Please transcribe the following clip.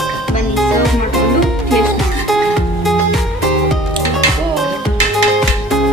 ಬನ್ನಿ, ಸರ್ವ್ ಮಾಡಿಕೊಂಡು ಟೇಸ್ಟ್ ಮಾಡೋಣ.